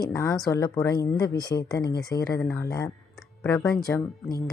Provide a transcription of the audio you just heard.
நான் சொல்ல போகிற இந்த விஷயத்தை நீங்கள் செய்கிறதுனால பிரபஞ்சம் நீங்கள்.